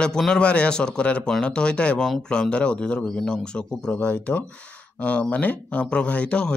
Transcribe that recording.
ପୁନର୍ବାର ଏହା ଶର୍କରାରେ ପରିଣତ ହୋଇଥାଏ ଏବଂ ଫ୍ଲୋଏମ୍ ଦ୍ୱାରା ଉଦ୍ଭିଦର ବିଭିନ୍ନ ଅଂଶକୁ ପ୍ରବାହିତ, ମାନେ ପ୍ରବାହିତ।